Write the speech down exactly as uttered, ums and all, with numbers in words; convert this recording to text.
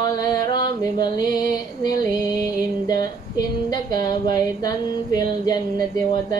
قال رب ابن لي عندك بيتا في الجنة.